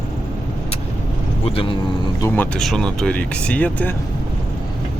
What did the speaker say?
Будемо думати, що на той рік сіяти.